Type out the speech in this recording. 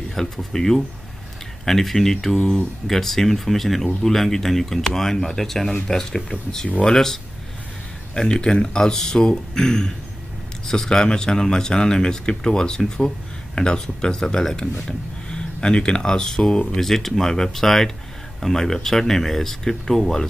Helpful for you. And if you need to get same information in Urdu language, then you can join my other channel, Best Cryptocurrency Wallets. And you can also subscribe my channel. My channel name is Crypto Wallets Info, and also press the bell icon button. And you can also visit my website. My website name is cryptowallets.